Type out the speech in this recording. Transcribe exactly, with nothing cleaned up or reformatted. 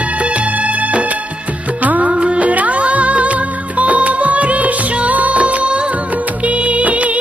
আমরা অমর সঙ্গী।